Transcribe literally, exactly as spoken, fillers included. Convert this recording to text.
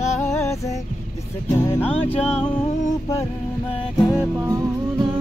राज है जिसे कहना चाहूं पर मैं कह पाऊं ना।